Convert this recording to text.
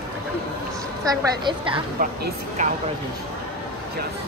Você vai comprar esse carro? Vou comprar esse carro pra gente.